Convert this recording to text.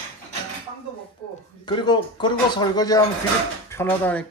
빵도 먹고. 그리고 설거지하면 되게 편하다니까.